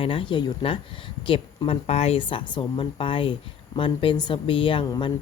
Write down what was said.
นะ อย่าหยุดนะ เก็บมันไปสะสมมันไป มันเป็นเสบียงมัน